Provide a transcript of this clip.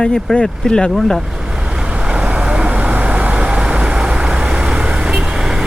കഴിഞ്ഞാൽ ഇപ്പോഴേ എത്തില്ല, അതുകൊണ്ടാണ്.